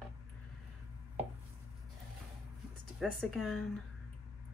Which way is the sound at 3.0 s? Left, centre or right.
Centre.